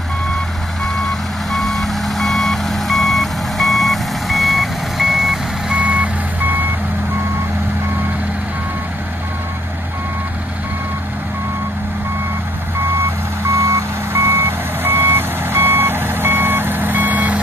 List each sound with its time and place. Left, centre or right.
1.5 s reversing beeps: centre
5.8 s reversing beeps: right
14.1 s reversing beeps: right